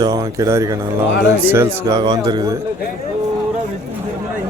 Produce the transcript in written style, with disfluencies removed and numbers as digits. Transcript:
கிடாரி கண்ணெல்லாம் வந்து சேல்ஸுக்காக வந்துருக்குது.